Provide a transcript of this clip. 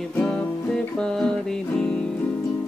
ভাবতে পারিনি।